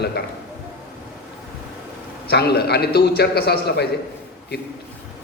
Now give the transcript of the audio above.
करा, चांगलं. आणि तो उच्चार कसा असला पाहिजे की.